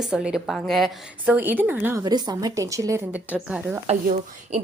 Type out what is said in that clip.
சொல்லியிருப்பாங்க. ஸோ இதனால அவர் செம்ம டென்ஷன்ல இருந்துட்டு இருக்காரு. ஐயோ, இந்த